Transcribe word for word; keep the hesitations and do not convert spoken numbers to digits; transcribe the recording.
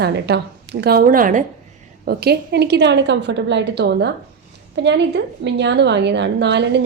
ആണ് കേട്ടോ, ഗൗണാണ്. ഓക്കെ, എനിക്കിതാണ് കംഫർട്ടബിളായിട്ട് തോന്നുക. അപ്പം ഞാനിത് മിഞ്ഞാന്ന് വാങ്ങിയതാണ്. നാലെണ്ണം.